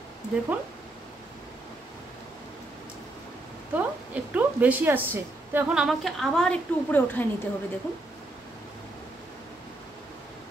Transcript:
দেখুন তো একটু বেশি আসছে, তো এখন আমাকে আবার একটু উপরে ওঠায় নিতে হবে। দেখুন।